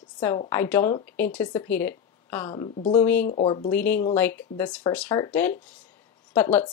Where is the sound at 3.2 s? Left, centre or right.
Centre.